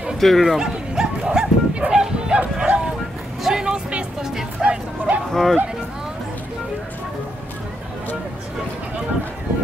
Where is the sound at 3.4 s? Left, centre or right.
Centre.